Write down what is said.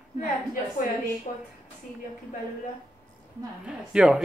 Lehet, hogy a folyadékot szívja ki belőle. Nem, ez. Ja.